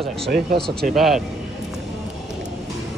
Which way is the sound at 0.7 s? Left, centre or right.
Right.